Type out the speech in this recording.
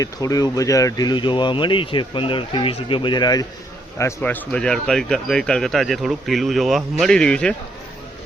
થોડું એવું બજાર ઢીલું જોવા મળ્યું છે. 15થી 20 રૂપિયા બજાર આજ આસપાસ બજાર ગઈકાલ કરતાં આજે થોડુંક ઢીલું જોવા મળી રહ્યું છે.